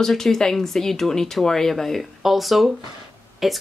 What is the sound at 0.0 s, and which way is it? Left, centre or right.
Speech, centre.